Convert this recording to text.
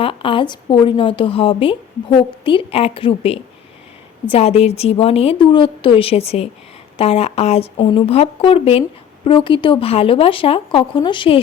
আজ পরিণত হবে ভক্তির এক রূপে। যাদের জীবনে দূরত্ব এসেছে, তারা আজ অনুভব করবেন প্রকৃত ভালোবাসা কখনো শেষ।